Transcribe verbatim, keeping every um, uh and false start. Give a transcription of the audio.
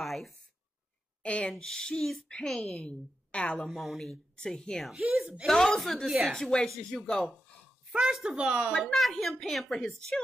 And she's paying alimony to him. He's he, Those are the yeah. situations you go, First of all, but not him paying for his children.